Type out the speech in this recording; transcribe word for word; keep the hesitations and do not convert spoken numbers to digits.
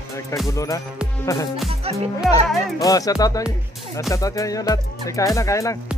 Nagkagulo na. Oh, shout out nyo. Shout out nyo lahat. Eh, kain lang, kain lang.